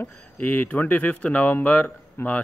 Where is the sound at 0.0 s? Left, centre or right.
Left.